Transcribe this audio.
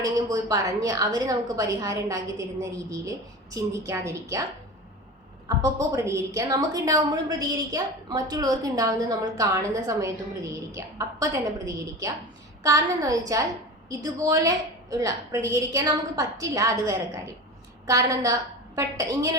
ആരോടെങ്കിലും പോയി പറഞ്ഞ് അവർ നമുക്ക് പരിഹാരം ഉണ്ടാക്കി തരുന്ന രീതിയിൽ ചിന്തിക്കാതിരിക്കുക. അപ്പപ്പോൾ പ്രതികരിക്കുക. നമുക്കുണ്ടാവുമ്പോഴും പ്രതികരിക്കുക, മറ്റുള്ളവർക്ക് ഉണ്ടാവുന്നത് നമ്മൾ കാണുന്ന സമയത്തും പ്രതികരിക്കുക, അപ്പം തന്നെ പ്രതികരിക്കുക. കാരണം എന്താണെന്ന് വെച്ചാൽ ഇതുപോലെ ഉള്ള പ്രതികരിക്കാൻ നമുക്ക് പറ്റില്ല, അത് വേറെ കാര്യം. കാരണം എന്താ, പെട്ടെന്ന് ഇങ്ങനെ.